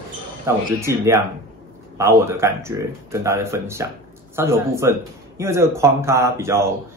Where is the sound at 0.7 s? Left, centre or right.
Centre.